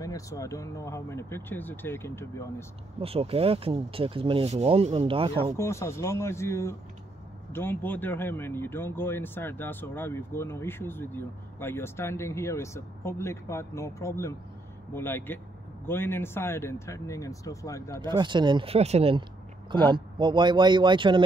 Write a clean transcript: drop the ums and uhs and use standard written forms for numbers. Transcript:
Minutes, so I don't know how many pictures you're taking, to be honest. That's okay, I can take as many as I want, and I can't. Of course, as long as you don't bother him and you don't go inside, that's alright. We've got no issues with you. Like, you're standing here, it's a public path, no problem. But like going inside and threatening and stuff like that, that's Threatening. Come on. Why are you trying to